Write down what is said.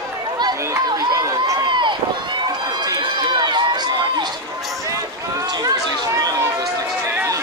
With Barry Bello training. 15 is Joe Austin, Sam Houston. 14, Jose Serrano, West Texas A&M.